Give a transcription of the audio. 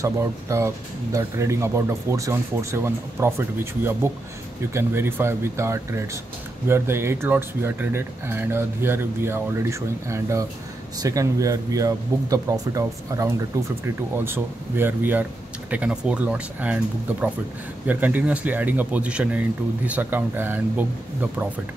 About the trading about the 4747 profit which we are booked. You can verify with our trades where the 8 lots we are traded, and here we are already showing. And second, where we are booked the profit of around 252 also, where we are taken a 4 lots and book the profit. We are continuously adding a position into this account and book the profit.